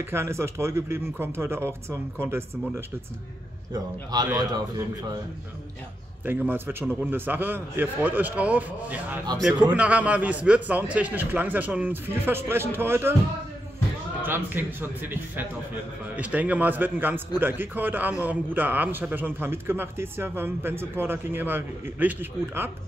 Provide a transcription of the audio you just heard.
Kern ist euch treu geblieben, kommt heute auch zum Contest zum Unterstützen. Ja, ein paar Leute auf jeden Fall. Ich denke mal, es wird schon eine runde Sache. Ihr freut euch drauf. Ja, wir gucken nachher mal, wie es wird. Soundtechnisch klang es ja schon vielversprechend heute. Die Drums klingen schon ziemlich fett auf jeden Fall. Ich denke mal, es wird ein ganz guter Gig heute Abend und auch ein guter Abend. Ich habe ja schon ein paar mitgemacht dieses Jahr beim Band Supporter, ging immer richtig gut ab.